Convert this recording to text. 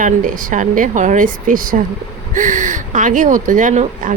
Sunday horror special আগে হতো জানো।